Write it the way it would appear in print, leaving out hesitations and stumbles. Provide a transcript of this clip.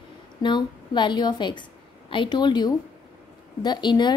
Now value of x. I told you the inner